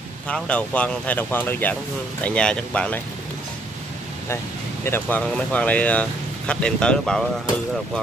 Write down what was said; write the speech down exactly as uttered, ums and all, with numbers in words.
Tháo đầu khoan, thay đầu khoan đơn giản tại nhà cho các bạn đây. Đây, cái đầu khoan, máy khoan này khách đem tới nó bảo hư cái đầu khoan.